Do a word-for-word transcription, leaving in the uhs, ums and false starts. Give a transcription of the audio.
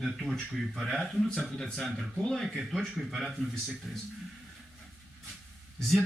Точкою перетину, це буде центр кола, яке точкою перетину бісектрис.